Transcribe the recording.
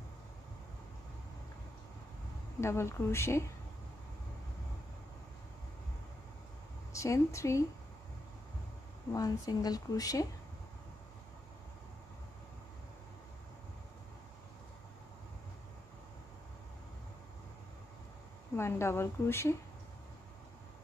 Double crochet, chain 3, 1 single crochet, 1 double crochet.